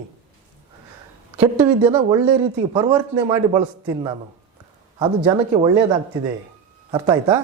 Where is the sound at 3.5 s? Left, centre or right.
Centre.